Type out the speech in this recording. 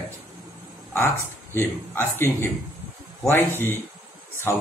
Asked him, asking him why he.